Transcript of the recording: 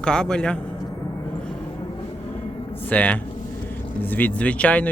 Кабеля. Це від звичайної.